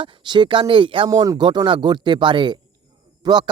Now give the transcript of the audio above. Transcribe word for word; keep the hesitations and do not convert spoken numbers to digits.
সেখানেই এমন ঘটনা ঘটতে পারে।